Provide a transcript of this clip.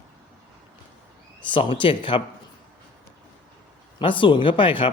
27ครับ มัดศูนย์เข้าไปครับ